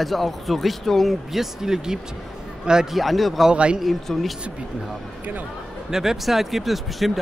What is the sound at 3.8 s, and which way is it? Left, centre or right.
Speech, centre.